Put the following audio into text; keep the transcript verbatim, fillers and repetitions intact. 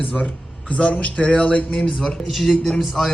Var. Kızarmış tereyağlı ekmeğimiz var. İçeceklerimiz ayran.